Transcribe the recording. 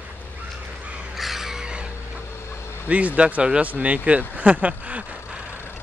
These ducks are just naked.